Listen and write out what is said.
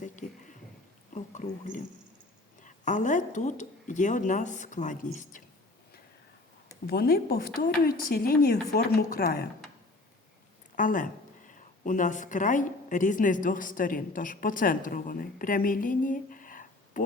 Такі округлі. Але тут є одна складність. Вони повторюють ці лінії форму краю. Але у нас край різний з двох сторін. Тож по центру вони прямі лінії, по